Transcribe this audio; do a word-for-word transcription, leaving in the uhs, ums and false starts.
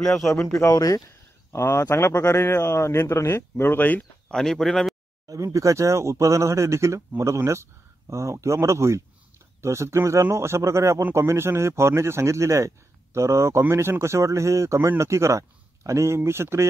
आपल्या सोयाबीन पिकावर हे चांगल्या प्रकारे नियंत्रण हे मिळवता येईल आणि परिणामी सोयाबीन पिकाच्या उत्पादनासाठी देखील मदत होण्यास किंवा मदत होईल. तर शेतकरी मित्रांनो, अशा प्रकारे आपण कॉम्बिनेशन हे फवारणीचे सांगितलेले आहे. तर कॉम्बिनेशन कसे वाटले हे कमेंट नक्की करा आणि मी शेतकरी.